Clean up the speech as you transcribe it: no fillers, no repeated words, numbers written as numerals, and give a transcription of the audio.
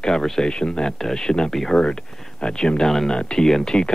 Conversation that should not be heard. Jim down in TNT.